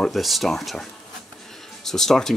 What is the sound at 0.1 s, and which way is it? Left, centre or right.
Speech, centre.